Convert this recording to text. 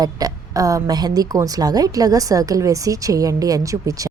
That mehndi cones లాగా ఇట్లాగా circle వేసి చేయండి అని చూపించాను.